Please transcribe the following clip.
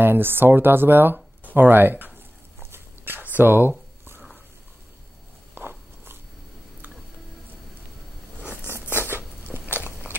And salt as well. Alright. So.